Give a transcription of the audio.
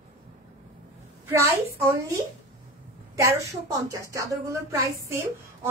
Price only 1350। চাদরগুলোর price same.